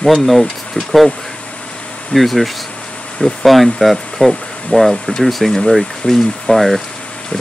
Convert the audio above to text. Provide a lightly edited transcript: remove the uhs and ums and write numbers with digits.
One note to coke users, you'll find that coke, while producing a very clean fire with